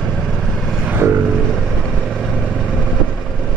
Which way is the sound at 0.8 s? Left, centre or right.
Right.